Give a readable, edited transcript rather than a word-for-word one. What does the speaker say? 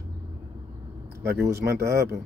Like it was meant to happen.